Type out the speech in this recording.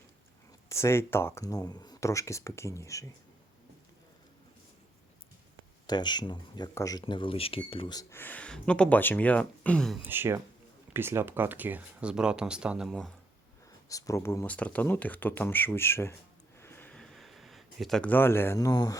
Цей так, ну, трошки спокійніший. Теж, ну, як кажуть, невеличкий плюс. Ну, побачимо. Я ще після обкатки з братом станемо, спробуємо стартанути, хто там швидше і так далі. Ну,